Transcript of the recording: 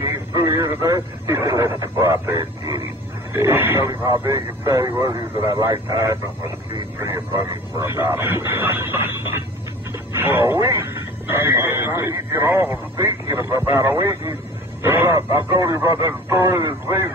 He's through here today. He said, let's go out there and get him. I told him how big and fat he was. He said, I'd like to have him with 2, 3 and run him for about a week. For a week. He'd get off of speaking for about a week. Well, I told him about that story this.